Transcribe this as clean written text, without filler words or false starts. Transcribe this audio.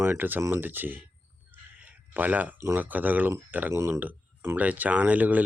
ആയിട്ട് സംബന്ധിച്ച് പല നുണക്കഥകളും ഇറങ്ങുന്നുണ്ട് നമ്മുടെ ചാനലുകളിൽ.